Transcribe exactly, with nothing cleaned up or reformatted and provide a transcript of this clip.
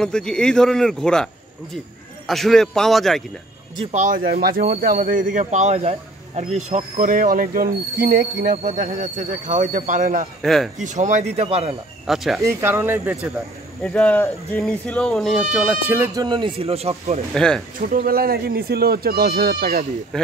যে এই ধরনের ঘোড়া জি আসলে পাওয়া যায় কিনা? জি পাওয়া যায়, মাঝে মধ্যে আমাদের এদিকে পাওয়া যায় আর কি। শখ করে অনেকজন কিনে, কেনার পর দেখা যাচ্ছে যে খাওয়াইতে পারে না, হ্যাঁ। কি সময় দিতে পারে না, আচ্ছা, এই কারণেই বেঁচে দেয়। এটা যে নিছিল উনি হচ্ছে ওনার ছেলের জন্য নিছিল শখ করে, হ্যাঁ। ছোটবেলায় নাকি নিছিল হচ্ছে দশ হাজার টাকা দিয়ে।